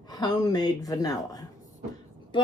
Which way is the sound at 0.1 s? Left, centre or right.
Centre.